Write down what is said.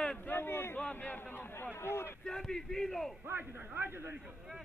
Dă-o, Doamne, iartă-mă în poartă! Sebi, vino! Haide, haide, Zărică!